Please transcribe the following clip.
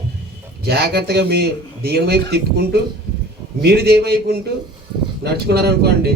జాగ్రత్తగా మీ దేవుని వైపు తిప్పుకుంటూ మీరు దేవుని వైపు ఉంటూ నడుచుకున్నారనుకోండి.